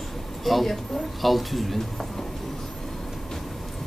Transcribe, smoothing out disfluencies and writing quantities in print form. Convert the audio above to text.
Ev yapı 600 bin.